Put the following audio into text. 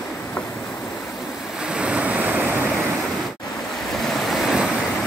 (no speech)